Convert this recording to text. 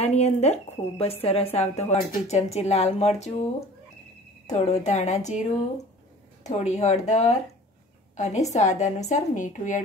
આની અંદર ખૂબ જ સરસ આવતો હોય. અડધી ચમચી લાલ મરચું, થોડું ધાણા જીરું, થોડી હળદર અને સ્વાદ અનુસાર મીઠું એડ.